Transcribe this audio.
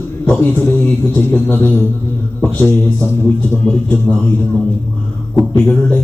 ത്വായിഫിലേക്ക് ചെല്ലുന്നത്. പക്ഷേ സംഭവിച്ചത് മറിച്ചൊന്നായിരുന്നു. കുട്ടികളുടെ